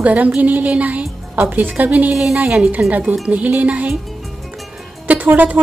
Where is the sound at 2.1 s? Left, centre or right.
Centre.